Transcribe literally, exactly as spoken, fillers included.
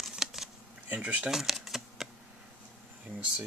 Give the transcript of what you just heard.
Interesting. You can see.